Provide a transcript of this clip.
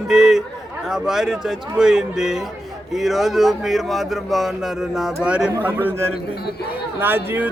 నా భార్య చచ్చిపోయింది. ఈరోజు మీరు మాత్రం బాగున్నారు, నా భార్య మాత్రం చనిపోయింది. నా జీవితం.